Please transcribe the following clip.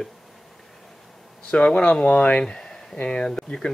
So I went online, and you can